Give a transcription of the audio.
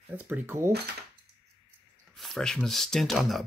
That's pretty cool. Fresh from his stint on the